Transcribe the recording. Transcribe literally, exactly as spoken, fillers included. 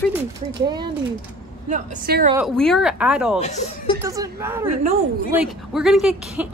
Free, free candy. No, Sarah, we are adults. It doesn't matter. No, like, we're gonna get can-